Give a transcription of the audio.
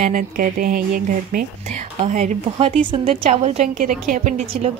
मेहनत कर रहे हैं ये घर में। और बहुत ही सुंदर चावल रंग के रखे हैं पंडित जी लोग।